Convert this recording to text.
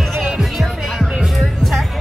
A BFA major tech.